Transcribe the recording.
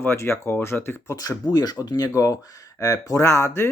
Jako, że ty potrzebujesz od niego porady.